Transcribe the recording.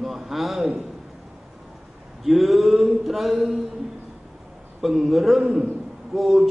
ហើយយើងត្រូវពង្រឹងគោល។